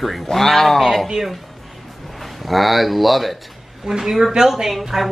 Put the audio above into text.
Wow. Not a bad view. I love it. When we were building, I